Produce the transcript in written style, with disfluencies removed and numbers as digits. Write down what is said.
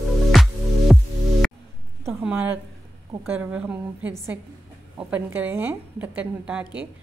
तो हमारा कुकर हम फिर से ओपन करे हैं ढक्कन हटा के।